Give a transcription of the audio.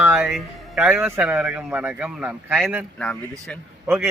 Hi கைவஸ் அனைவருக்கும் வணக்கம். நான் கைனன். நான் விதுஷன். ஓகே,